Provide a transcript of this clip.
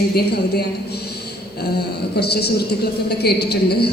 എഴുതിയ കവിതയാണ്. കുറച്ച് സുഹൃത്തുക്കളൊക്കെ ഇവിടെ കേട്ടിട്ടുണ്ട്.